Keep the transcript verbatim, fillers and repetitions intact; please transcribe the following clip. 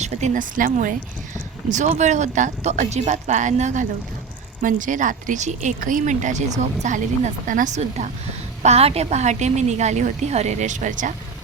शाश्वती नसल्यामुळे जो वेळ होता तो अजिबात वाया न घालवता, म्हणजे रात्रीची एकही मिनटाची झोप झालेली नसतानासुद्धा पहाटे पहाटे मी निघाली होती हरिहरेश्वरच्या.